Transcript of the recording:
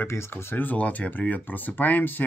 Европейского Союза. Латвия, привет, просыпаемся.